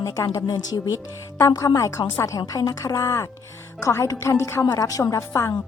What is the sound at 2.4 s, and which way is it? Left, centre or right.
A woman's voice, left.